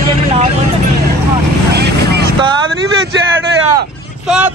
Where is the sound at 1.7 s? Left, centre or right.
Right.